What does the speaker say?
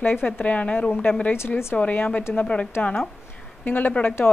Life എത്രയാണ്, room ടെമ്പറേച്ചറിൽ store ചെയ്യാൻ പറ്റുന്ന പ്രൊഡക്റ്റാണോ, നിങ്ങളുടെ പ്രൊഡക്റ്റ്.